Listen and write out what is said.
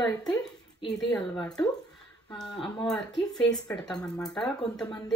అయితే ఇది అలవాటు. అమ్మవారికి ఫేస్ పెడతామన్నమాట. కొంతమంది.